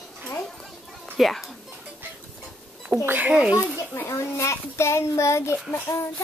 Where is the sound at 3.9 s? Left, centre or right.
Left.